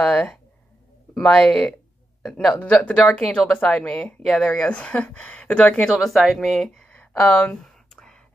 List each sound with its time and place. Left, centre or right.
1.1 s speech: centre
2.6 s speech: centre
3.0 s speech: centre
3.3 s speech: centre
5.9 s speech: centre